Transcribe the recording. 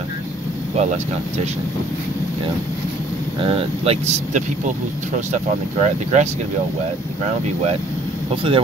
Well, less competition, you know. Like the people who throw stuff on the grass is going to be all wet. The ground will be wet. Hopefully there